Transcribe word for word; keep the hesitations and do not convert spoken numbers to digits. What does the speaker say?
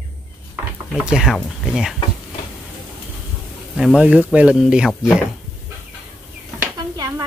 Mấy trái hồng cả nhà. Này mới rước bé Linh đi học về. Con chạm vào.